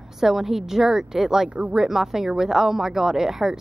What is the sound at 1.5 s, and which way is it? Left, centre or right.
Speech, right.